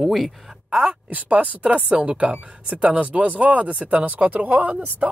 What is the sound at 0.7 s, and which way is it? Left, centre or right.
A man's voice, right.